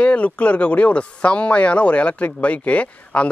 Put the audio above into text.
லுக்கில் இருக்கக்கூடிய ஒரு செம்மையான ஒரு எலக்ட்ரிக் பைக்கு. அந்த